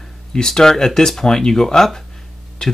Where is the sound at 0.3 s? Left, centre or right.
Centre.